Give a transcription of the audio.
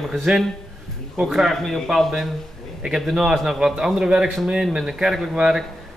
Mijn gezin, ook graag mee op pad ben. Ik heb daarnaast nog wat andere werkzaamheden met een kerkelijk werk.